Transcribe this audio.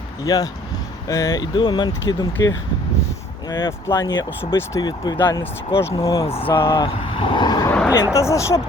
Я іду, у мене такі думки в плані особистої відповідальності кожного за. Блін, та за що б.